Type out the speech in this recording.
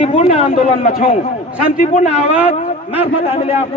शान्तिपूर्ण आन्दोलनमा छौँ। शान्तिपूर्ण आवाज मार्फत हामीले आफ्नो।